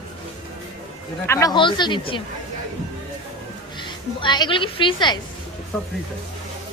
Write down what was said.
আমরা হোলসেল দিচ্ছি। এগুলো কি ফ্রি সাইজ? সব ফ্রি সাইজ।